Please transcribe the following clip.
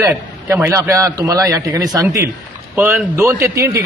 आहेत त्या महिला आपल्या तुम्हाला या ठिकाणी सांगतील. पण 2 ते 3 ठिकाणी.